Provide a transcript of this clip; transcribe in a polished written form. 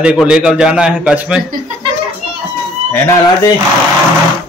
राधे को लेकर जाना है कच्छ में, है ना राधे?